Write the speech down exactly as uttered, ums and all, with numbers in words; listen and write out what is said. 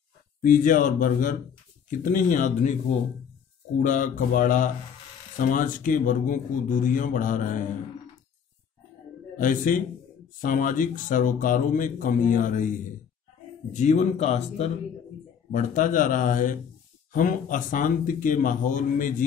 Pizza और burger कितने ही आधुनिक हो, कूड़ा कबाड़ा समाज के वर्गों को दूरियां बढ़ा रहे हैं। ऐसे सामाजिक सरोकारों में कमी आ रही है। जीवन का स्तर बढ़ता जा रहा है। हम अशांति के माहौल में जी।